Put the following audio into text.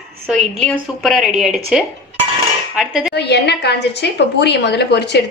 So இட்லியும் சூப்பராக ready ஆயிடுச்சு. அடுத்தது எண்ணெய் காஞ்சிருச்சு. இப்போ பூரியை முதல்ல பொரிச்சு.